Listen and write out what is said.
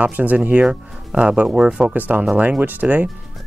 Options in here, but we're focused on the language today.